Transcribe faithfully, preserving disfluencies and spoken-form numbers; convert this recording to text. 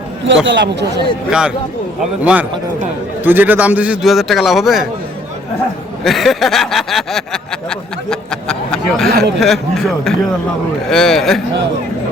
কার? তোমার? তুই যেটা দাম দিছিস দুই হাজার টাকা লাভ হবে? এ।